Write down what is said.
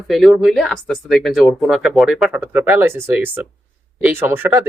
Failure হইলে আস্তে আস্তে দেখবেন যে ওর কোনো একটা বডির পার্ট হঠাৎ করে প্যারালাইসিস হয়ে গেছে। এই সমস্যাটা।